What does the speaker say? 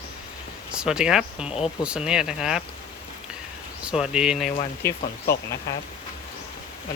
สวัสดีครับ ผมโอ๊คภูสเนตนะครับ สวัสดีในวันที่ฝนตกนะครับ